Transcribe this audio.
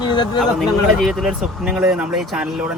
അപ്പൊ നിങ്ങളുടെ ജീവിതത്തിലെ ഒരു സ്വപ്നങ്ങൾ നമ്മൾ ഈ ചാനലിലൂടെ.